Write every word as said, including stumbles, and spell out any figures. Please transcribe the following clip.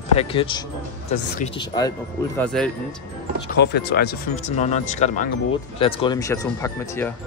Package. Das ist richtig alt, noch ultra selten. Ich kaufe jetzt so eins für fünfzehn neunundneunzig gerade im Angebot. Let's go, nehme ich jetzt so einen Pack mit hier.